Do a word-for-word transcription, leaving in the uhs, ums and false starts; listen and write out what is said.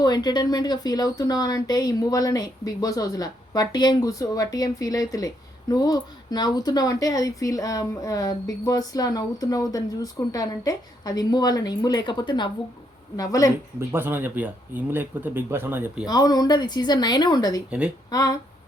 ఎంటర్టైన్మెంట్గా feel అవుతున్నావు అని అంటే ఇమ్ము వల్లనే. బిగ్ బాస్ హౌస్లో వట్టి ఏం గుసు వట్టి ఏం ఫీల్ అవుతలే. నువ్వు నవ్వుతున్నావు అంటే అది ఫీల్, బిగ్ బాస్లో నవ్వుతున్నావు, దాన్ని చూసుకుంటానంటే అది ఇమ్ము వల్లనే. ఇమ్ము లేకపోతే నవ్వు నవ్వలేం. బిగ్ బాస్ ఉన్నా చెప్పి, ఇమ్ము లేకపోతే బిగ్ బాస్ ఉన్నా చెప్పి. అవును, ఉండదు. సీజన్ నైనే ఉండదు. ఏంది? ఆ.